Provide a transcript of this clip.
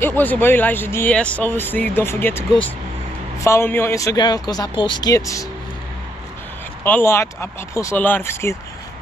It was your boy Elijah DS. Obviously, don't forget to go follow me on Instagram because I post skits a lot. I post a lot of skits.